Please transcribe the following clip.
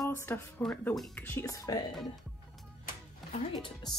All stuff for the week. She is fed. All right,